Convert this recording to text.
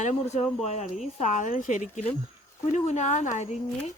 മരം മുറിച്ചവൻ പോയതാണ്. ഈ സാധനം ശരിക്കും കുനുകുനാന്നരിഞ്ഞ്.